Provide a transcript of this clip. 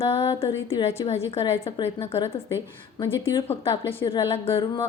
तरी तिळाची भाजी करायचा प्रयत्न करत असते. म्हणजे तीळ फक्त आपल्या शरीराला गरम.